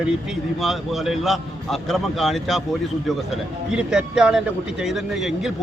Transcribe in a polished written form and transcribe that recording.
ഇതുപോലെയുള്ള അക്രമം കാണിച്ച പോലീസ് ഉദ്യോഗസ്ഥരെ ഇനി തെറ്റാണ് എന്റെ കുട്ടി ചെയ്തതെന്ന് എങ്കിൽ.